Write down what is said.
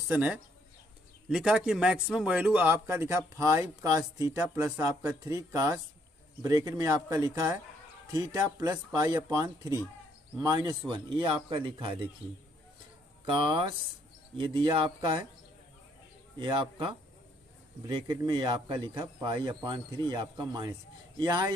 Question है, लिखा कि मैक्सिमम वैल्यू आपका लिखा 5 cos theta plus आपका 3 कास ब्रैकेट में आपका लिखा है theta plus pi upon 3 minus 1, ये आपका लिखा है। देखिए कास ये दिया आपका है, ये आपका ब्रैकेट में ये आपका लिखा पाई अपान 3, ये आपका माइनस। यहाँ।